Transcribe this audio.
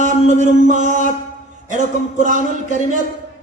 নবীর উম্মত, এরকম কোরআনুল কারীমের।